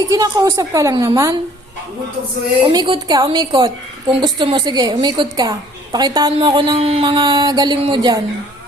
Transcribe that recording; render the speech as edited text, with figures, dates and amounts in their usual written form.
Kinakausap ka lang naman. Umikot ka, umikot. Kung gusto mo, sige, umikot ka. Pakitaan mo ako ng mga galing mo dyan.